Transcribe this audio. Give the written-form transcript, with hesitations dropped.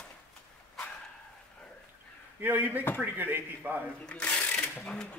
You know, you'd make a pretty good AP5. Give this to you.